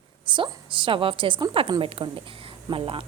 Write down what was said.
So stove off చేసుకొని పక్కన పెట్టుకోండి. మళ్ళా.